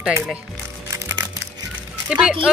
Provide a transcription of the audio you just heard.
ആയില്ലേ? ഇപ്പൊ.